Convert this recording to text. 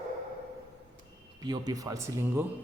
POP fall ceiling.